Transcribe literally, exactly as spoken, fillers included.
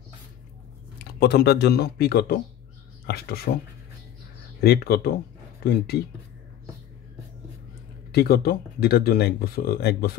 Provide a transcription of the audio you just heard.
প্রথমটার জন্য পি কত? আটশো, রেট কত? টোয়েন্টি, টি কত? দুটার জন্য এক বছর, এক বছর।